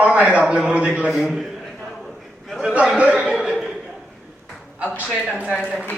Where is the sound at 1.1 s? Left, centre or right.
Centre.